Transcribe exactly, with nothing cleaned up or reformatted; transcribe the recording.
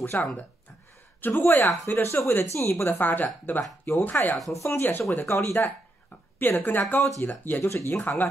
上的。只不过呀，随着社会的进一步的发展，对吧？犹太呀，从封建社会的高利贷啊，变得更加高级了，也就是银行啊。